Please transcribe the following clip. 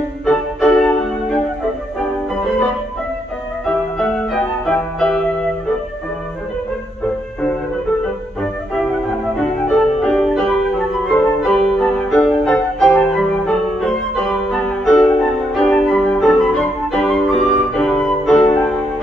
(no speech)